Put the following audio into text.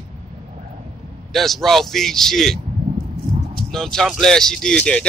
That's raw feed shit. You know what I'm saying? I'm glad she did that.